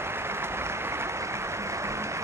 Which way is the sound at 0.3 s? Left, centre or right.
Right.